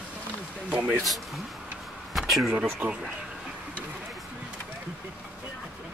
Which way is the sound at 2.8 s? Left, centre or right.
Right.